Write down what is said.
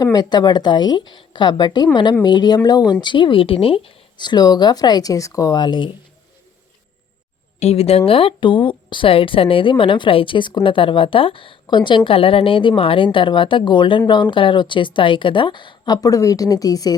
మెత్తబడతాయి కాబట్టి మనం మీడియంలో ఉంచి వీటిని స్లోగా ఫ్రై చేసుకోవాలి. ఈ విధంగా టూ సైడ్స్ అనేది మనం ఫ్రై చేసుకున్న తర్వాత కొంచెం కలర్ అనేది మారిన తర్వాత golden brown colour వచ్చేస్తాయి కదా, అప్పుడు వీటిని తీసే.